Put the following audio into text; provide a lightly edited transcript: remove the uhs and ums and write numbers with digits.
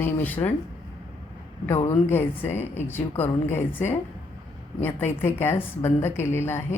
हे मिश्रण ढवळून घ्यायचे, एकजीव करून घ्यायचे. मी आता इथे गॅस बंद केलेला आहे.